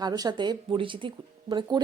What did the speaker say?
কারোর সাথে পরিচিতি মানে করে।